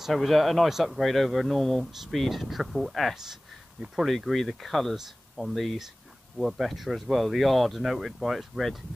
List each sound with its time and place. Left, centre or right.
0.0 s speech: centre